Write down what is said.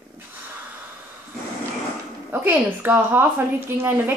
Okay, eine Scar H verliert gegen eine